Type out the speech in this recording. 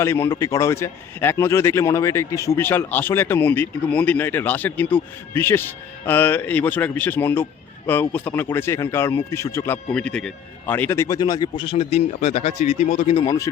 এই মণ্ডপটি করা হয়েছে। এক নজরে দেখলে মনে হবে এটা একটি সুবিশাল আসলে একটা মন্দির, কিন্তু মন্দির না, এটা রাসের কিন্তু বিশেষ এই বছর এক বিশেষ মণ্ডপ উপস্থাপনা করেছে এখানকার মুক্তি সূর্য ক্লাব কমিটি থেকে। আর এটা দেখবার জন্য আজকে প্রশাসনের দিন আপনাদের দেখাচ্ছি, রীতিমতো কিন্তু মানুষের।